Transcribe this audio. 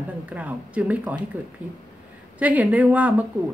ดังกล่าวจึงไม่ก่อให้เกิดพิษ จะเห็นได้ว่ามะกรูด